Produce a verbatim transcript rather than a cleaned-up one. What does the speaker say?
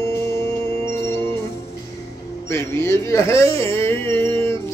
Baby in your hands.